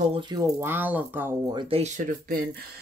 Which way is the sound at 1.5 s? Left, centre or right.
Right.